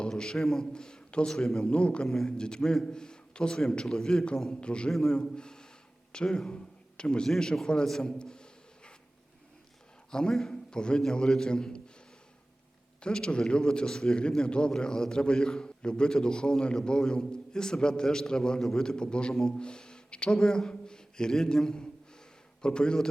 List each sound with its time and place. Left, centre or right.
0.0 s a man's voice: centre
1.7 s a man's voice: left
2.0 s speech: centre
2.4 s a man's voice: centre
4.6 s a man's voice: left
6.5 s a sound: centre
7.3 s a man's voice: centre
10.1 s a man's voice: centre
13.0 s a man's voice: centre
19.3 s speech: centre
19.5 s a man's voice: centre